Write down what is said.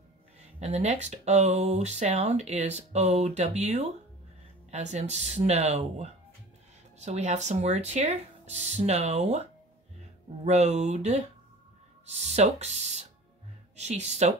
And the next O sound is OW, as in snow. So we have some words here. Snow, road, soaks. She soaks.